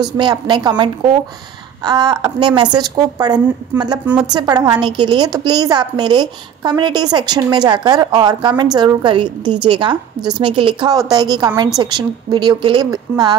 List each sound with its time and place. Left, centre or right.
0.2 s a woman's voice: centre
4.0 s a woman's voice: centre
4.3 s a woman's voice: centre